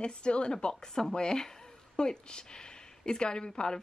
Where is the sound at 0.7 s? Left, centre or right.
Left.